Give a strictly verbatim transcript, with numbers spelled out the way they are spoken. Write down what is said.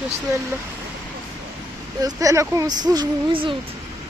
Сейчас, наверное, сейчас, наверное, какую-нибудь службу вызовут.